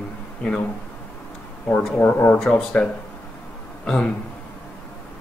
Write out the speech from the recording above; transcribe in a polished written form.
Or jobs that.